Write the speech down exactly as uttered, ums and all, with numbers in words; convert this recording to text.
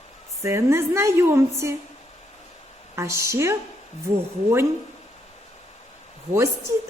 Це незнайомці. А ще вогонь. Гості.